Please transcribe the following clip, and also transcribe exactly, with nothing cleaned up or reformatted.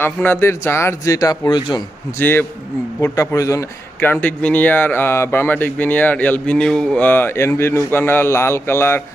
আপনাদের যার যেটা প্রয়োজন, যে বোর্ডটা প্রয়োজন, ক্রান্টিক বিনিয়ার, বার্মাটিক বিনিয়ার, এলবিনিউ, এনবিনিউ কালার, লাল কালার।